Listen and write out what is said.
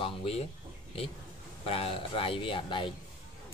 ង់វានេះប្រើរៃវាអាដែក។